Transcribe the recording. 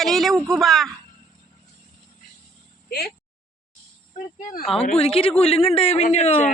ഉക്കുബാ. അവൻ കുലുക്കിട്ട് കുലുങ്ങുണ്ട് മിന്നു.